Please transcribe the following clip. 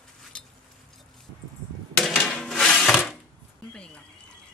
பண்ணிக்கலாம்.